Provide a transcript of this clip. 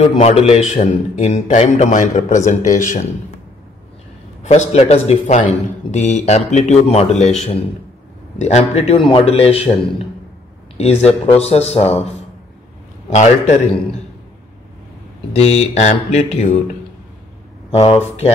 Modulation in time domain representation. First, let us define the amplitude modulation. The amplitude modulation is a process of altering the amplitude of